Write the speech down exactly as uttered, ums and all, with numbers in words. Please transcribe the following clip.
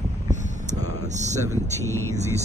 Uh, seventeen Z.